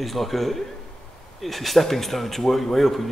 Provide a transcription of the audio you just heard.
Is like it's a stepping stone to work your way up. And